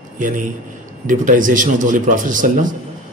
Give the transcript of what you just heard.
Yani deputization of the Holy Prophet.